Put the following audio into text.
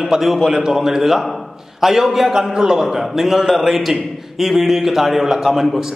പതിവ് പോലെ തുറന്നെഴുതുക. അയോഗ്യ കണ്ടിട്ടുള്ളവർക്ക് നിങ്ങളുടെ റേറ്റിംഗ് ഈ വീഡിയോയ്ക്ക് താഴെയുള്ള കമന്റ് ബോക്സിൽ.